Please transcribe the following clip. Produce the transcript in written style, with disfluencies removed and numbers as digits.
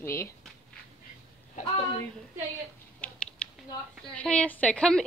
Me. Dang it. Not sturdy. Shayesta, come